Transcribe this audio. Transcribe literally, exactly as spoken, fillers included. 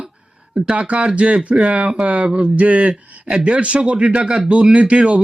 টাকার যে যে দেড়শো কোটি টাকার দুর্নীতির।